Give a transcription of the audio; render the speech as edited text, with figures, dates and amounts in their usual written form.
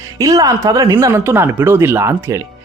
ಇಲ್ಲ ಅಂತಂದ್ರೆ ನಿನ್ನನ್ನಂತೂ ನಾನು ಬಿಡೋದಿಲ್ಲ ಅಂತ ಹೇಳಿ.